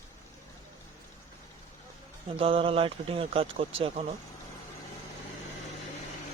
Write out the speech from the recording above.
দাদারা লাইট ফিটিংয়ের কাজ করছে এখনো।